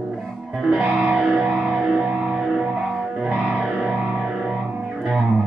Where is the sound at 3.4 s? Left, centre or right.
Centre.